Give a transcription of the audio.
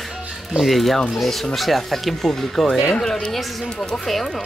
Mire ya, hombre, eso no se hace aquí en público, ¿eh? Pero colorines es un poco feo, ¿no?